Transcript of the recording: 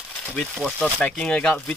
With poster packing आएगा, with.